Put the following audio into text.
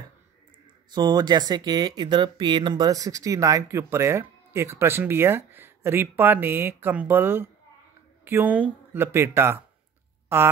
सो जैसे कि इधर पेज नंबर 69 के ऊपर है, एक प्रश्न भी है, रीपा ने कंबल क्यों लपेटा?